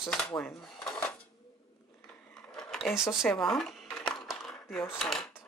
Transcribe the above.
Entonces, bueno, eso se va. Dios santo.